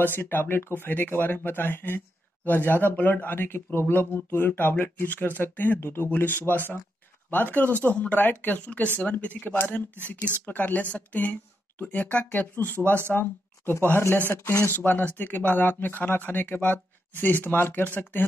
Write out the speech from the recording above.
बवासीर टैबलेट को फायदे के बारे में बताए हैं। अगर ज़्यादा ब्लड आने की प्रॉब्लम हो तो ये टैबलेट यूज कर सकते हैं, 2-2 गोली सुबह शाम। बात करें दोस्तों होमड्राइट कैप्सूल के सेवन विधि के बारे में, किसी किस प्रकार ले सकते हैं, तो एक कैप्सूल सुबह शाम दोपहर ले सकते हैं, सुबह नाश्ते के बाद, रात में खाना खाने के बाद इसे इस्तेमाल कर सकते हैं।